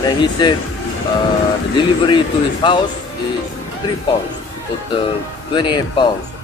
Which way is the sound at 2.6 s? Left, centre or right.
Centre.